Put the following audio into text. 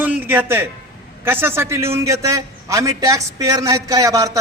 घेते. कशासाठी लिहून घेते? आम्ही टॅक्स पेयर नाहीत का या भारतात?